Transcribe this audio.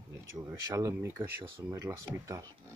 Deci o greșeală mică și o să merg la spital.